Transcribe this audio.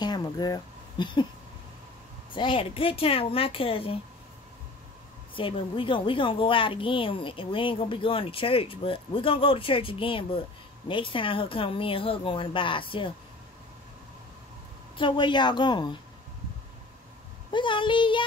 Camera, girl. So I had a good time with my cousin. Say, but we gonna go out again. We ain't gonna be going to church, but we gonna go to church again. But next time her come, me and her going by herself. So where y'all going? We gonna leave y'all.